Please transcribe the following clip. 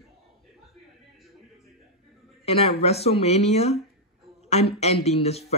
And at WrestleMania, I'm ending this.